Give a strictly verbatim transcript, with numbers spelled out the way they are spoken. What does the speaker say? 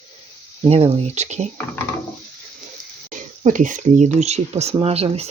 Невеличкий. От і слідуючий посмажилися.